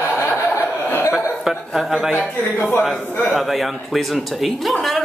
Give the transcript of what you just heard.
But are they unpleasant to eat? No, not at